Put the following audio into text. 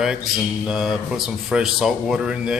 Rags and put some fresh salt water in there.